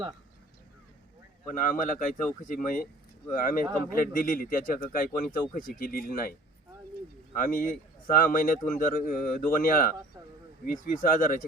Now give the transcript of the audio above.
पण आम्हाला काही चौकशी म्हणजे आम्ही कंप्लेंट दिलेली, त्याच्या काही कोणी चौकशी केलेली नाही. आम्ही 6 महिन्यातून जर दोन वेळा 20-20 हजाराचे.